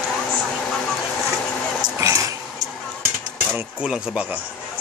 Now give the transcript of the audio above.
Parang kulang sa baka.